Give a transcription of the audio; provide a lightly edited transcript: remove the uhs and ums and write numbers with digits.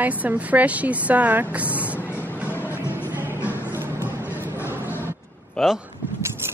Buy some freshy socks. Well,